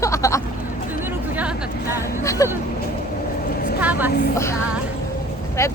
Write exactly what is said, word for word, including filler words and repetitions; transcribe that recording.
눈으로 구경하고 갑니다. 눈으로 스타하고 왔습니다.